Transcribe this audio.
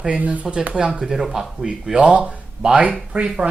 있는 소재 토양 그대로 받고 있고요. My preference.